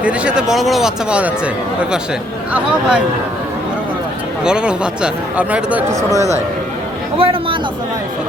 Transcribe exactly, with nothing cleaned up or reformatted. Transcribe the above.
তিরিশেতে বড় বড় বাচ্চা পাওয়া যাচ্ছে ওই পাশে। ভাই। বড় বড় বাচ্চা, আপনার এটা তো একটু ছোট হয়ে যায়। ও ভাই, এটা মান আছে ভাই।